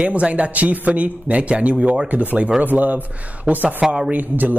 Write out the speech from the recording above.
Temos ainda a Tiffany, né, que é a New York do Flavor of Love, o Safari de